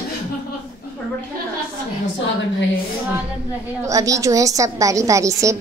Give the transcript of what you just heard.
तो अभी जो है सब बारी बारी से।